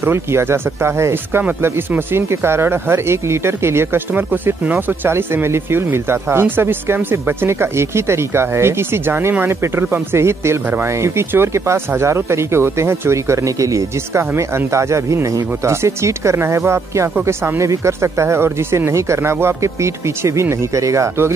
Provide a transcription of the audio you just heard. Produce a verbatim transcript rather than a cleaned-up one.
Control किया जा सकता है। इसका मतलब इस मशीन के कारण हर एक लीटर के लिए कस्टमर को सिर्फ नौ सौ चालीस M L fuel मिलता था। इन सब स्कैम से बचने का एक ही तरीका है कि किसी जाने माने पेट्रोल पंप से ही तेल भरवाएं, क्योंकि चोर के पास हजारों तरीके होते हैं चोरी करने के लिए, जिसका हमें अंदाजा भी नहीं होता। जिसे चीट करना है वो आपकी आंखों के सामने भी कर सकता है और जिसे नहीं करना वो आपके पीठ पीछे भी नहीं करेगा। तो।